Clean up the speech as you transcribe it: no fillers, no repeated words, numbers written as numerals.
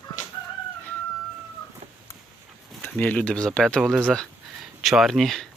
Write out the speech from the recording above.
Там є люди запитували за чорні.